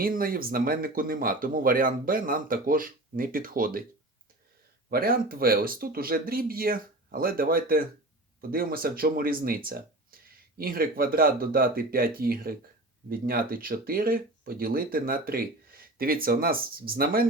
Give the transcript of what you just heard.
Змінної в знаменнику нема, тому варіант Б нам також не підходить. Варіант В. Ось тут уже дріб є, але давайте подивимося, в чому різниця. Y квадрат додати 5y відняти 4 поділити на 3. Дивіться, у нас в знаменнику